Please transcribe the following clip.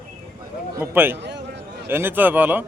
30. ఎన్ని ఇస్తుంది పాలు?